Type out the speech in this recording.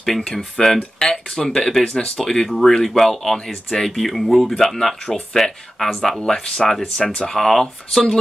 Been confirmed. Excellent bit of business. Thought he did really well on his debut and will be that natural fit as that left-sided centre-half. Sunderland